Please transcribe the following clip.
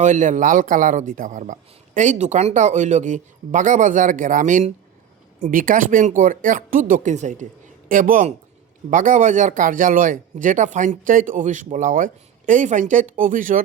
হইলে লাল কালারও দিতে পারবা। এই দোকানটা হইল কি ভাগাবাজার গ্রামীণ বিকাশ ব্যাংকর একটু দক্ষিণ সাইডে এবং ভাগাবাজার কার্যালয়, যেটা পঞ্চায়েত অফিস বলা হয়, এই পঞ্চায়েত অফিসের।